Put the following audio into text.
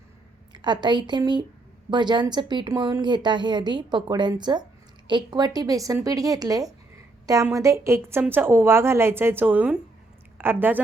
आता इथे मी भज्यांचं पीठ मळून घेत आहे. आधी पकोड्यांचं 1 वाटी बेसन पीठ घेतले, त्यामध्ये 1 चमचा ओवा घालायचा आहे चोळून, अर्धा.